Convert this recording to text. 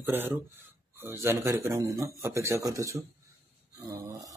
कुराहरू जानकारी गराउनु हुन अपेक्षा गर्दछु।